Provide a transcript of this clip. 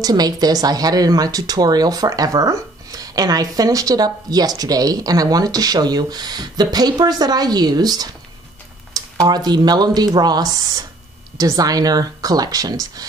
To make this, I had it in my tutorial forever, and I finished it up yesterday, and I wanted to show you. The papers that I used are the Melody Ross Designer Collections.